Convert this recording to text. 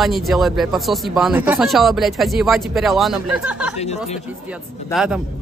Не делает, блядь, подсос ебаный. То сначала, блядь, хозяева, теперь Алана, блядь. Просто пиздец. Да, там.